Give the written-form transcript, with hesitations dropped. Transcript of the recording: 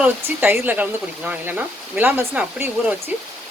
வச்சு தயிரில் கலந்து குடிக்கலாம். இல்லைன்னா விளாம்பசனை அப்படியே ஊற வச்சு.